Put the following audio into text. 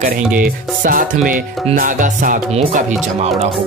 करेंगे, साथ में नागा साधुओं का भी जमावड़ा होगा।